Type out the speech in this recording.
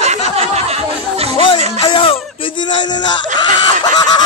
Hoy, ayaw! 29 na na!